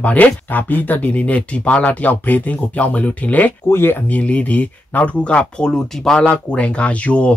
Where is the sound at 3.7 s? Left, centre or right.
Left.